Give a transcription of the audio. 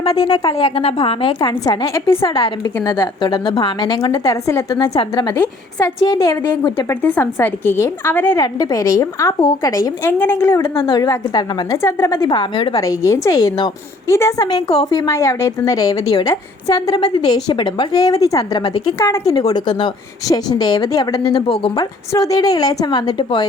ചന്ദ്രമതിനെ കളിയാക്കുന്ന ഭാമയെ കാണിച്ചാണ് എപ്പിസോഡ് ആരംഭിക്കുന്നത്. തുടർന്ന് ഭാമനെ കൊണ്ട് ടെറസിലെത്തുന്ന ചന്ദ്രമതി സച്ചിയും രേവതിയും കുറ്റപ്പെടുത്തി സംസാരിക്കുകയും അവരെ രണ്ടുപേരെയും ആ പൂക്കടയും എങ്ങനെയെങ്കിലും ഇവിടെ നിന്ന് ഒഴിവാക്കി തരണമെന്ന് ചന്ദ്രമതി ഭാമയോട് പറയുകയും ചെയ്യുന്നു. ഇതേ സമയം കോഫിയുമായി അവിടെ എത്തുന്ന രേവതിയോട് ചന്ദ്രമതി ദേഷ്യപ്പെടുമ്പോൾ രേവതി ചന്ദ്രമതിക്ക് കണക്കിന് കൊടുക്കുന്നു. ശേഷം രേവതി അവിടെ നിന്ന് പോകുമ്പോൾ ശ്രുതിയുടെ ഇളയച്ചൻ വന്നിട്ട് പോയത്.